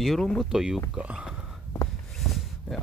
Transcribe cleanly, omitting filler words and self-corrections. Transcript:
緩むというか。